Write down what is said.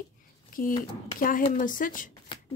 कि क्या है मैसेज।